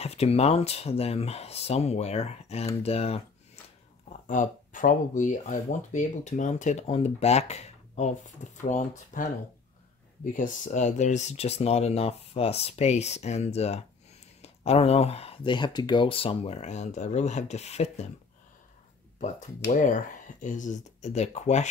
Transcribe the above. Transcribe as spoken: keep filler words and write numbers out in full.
Have to mount them somewhere, and uh, uh, probably I won't be able to mount it on the back of the front panel because uh, there's just not enough uh, space, and uh, I don't know, they have to go somewhere, and I really have to fit them. But where is the question?